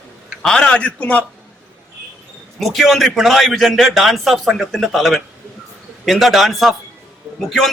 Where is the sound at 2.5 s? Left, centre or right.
Centre.